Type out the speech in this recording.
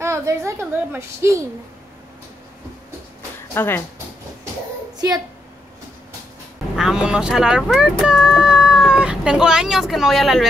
Oh, there's like a little machine. Okay. See it. Vámonos a la alberca. Tengo años que no voy a la alberca.